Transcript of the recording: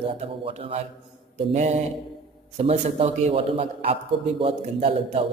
रहा था वो वाटरमार्क। तो मैं समझ सकता हूँ कि ये वाटरमार्क आपको भी बहुत गंदा लगता होगा।